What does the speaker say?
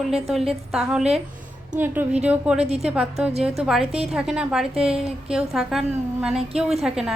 করলে তাহলে একটু ভিডিও করে দিতে পারতো। যেহেতু বাড়িতেই থাকে না, বাড়িতে কেউ থাকার মানে কেউই থাকে না।